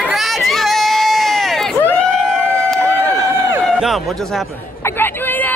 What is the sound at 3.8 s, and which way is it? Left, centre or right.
Speech, centre.